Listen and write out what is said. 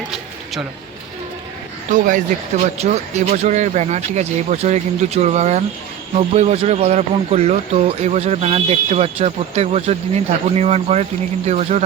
চলো। তো গাইজ দেখতে পাচ্ছ এবছরের ব্যানার, ঠিক আছে? এবছরে কিন্তু চোরবাগান 90 বছরে পদার্পণ করলো। তো এবছরের ব্যানার দেখতে পাচ্ছ। আর প্রত্যেক বছর যিনি ঠাকুর নির্মাণ করে তিনি কিন্তু এবছর।